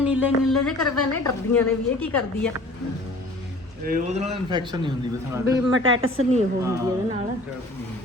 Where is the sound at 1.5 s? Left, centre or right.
Centre.